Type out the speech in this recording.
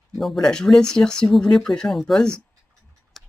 Donc voilà, je vous laisse lire si vous voulez, vous pouvez faire une pause.